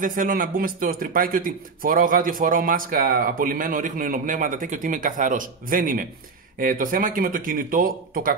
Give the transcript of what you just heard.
Δεν θέλω να μπούμε στο στριπάκι ότι φοράω γάντια, φοράω μάσκα, απολυμμένο, ρίχνω οινοπνεύματα τέτοιο ότι είμαι καθαρός. Δεν είμαι. Το θέμα και με το κινητό, το κακό.